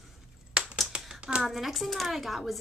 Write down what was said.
The next thing that I got was